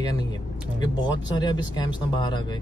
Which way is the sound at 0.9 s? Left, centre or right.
Centre.